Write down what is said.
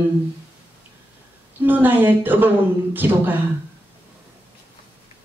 누나의 뜨거운 기도가.